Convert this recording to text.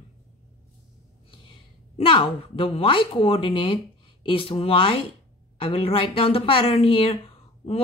Now, the y coordinate is y. I will write down the pattern here.